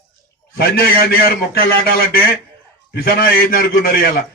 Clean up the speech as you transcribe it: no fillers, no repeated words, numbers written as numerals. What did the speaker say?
సంజయ్ గాంధీ గారు మొక్కలు నాటాలంటే పిసనా ఏంది అనుకున్నారు. ఇలా.